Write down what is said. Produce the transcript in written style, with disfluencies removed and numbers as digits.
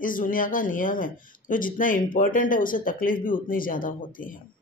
इस दुनिया का नियम है, जो जितना इम्पोर्टेंट है उसे तकलीफ भी उतनी ज़्यादा होती है।